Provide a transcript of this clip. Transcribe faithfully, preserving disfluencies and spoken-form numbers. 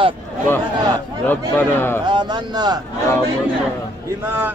Rabbena. Amennâ. Amennâ. Bima.